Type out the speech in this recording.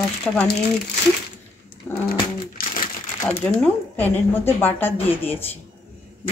সসটা বানিয়ে নিচ্ছি, তার জন্য প্যানের মধ্যে বাটার দিয়ে দিয়েছি।